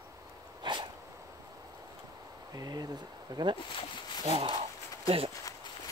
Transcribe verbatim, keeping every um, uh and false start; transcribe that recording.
Where is it? Where is it? We're gonna. Oh, there's it.